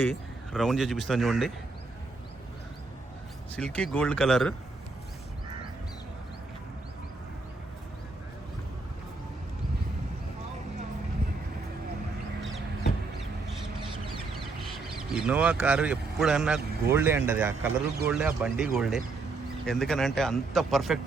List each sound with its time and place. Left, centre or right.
0.0 s speech: centre
3.5 s a man's voice: centre
14.6 s a man's voice: centre